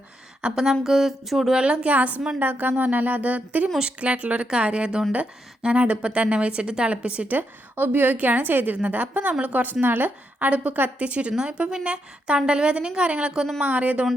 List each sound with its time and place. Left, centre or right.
0.4 s speech: centre
1.5 s a woman's voice: right
7.3 s a woman's voice: right
13.6 s speech: right